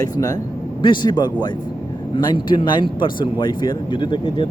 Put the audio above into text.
Wife না, বেশিরভাগ wife, 99% ওয়াইফের যদি দেখে যে।